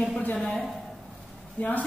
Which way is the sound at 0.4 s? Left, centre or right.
Centre.